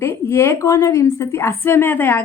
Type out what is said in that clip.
ఏకోనవింశతి అశ్వమేధ.